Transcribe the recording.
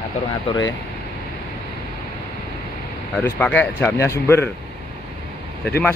Ngatur-ngatur ya. Harus pakai jamnya sumber. Jadi Mas.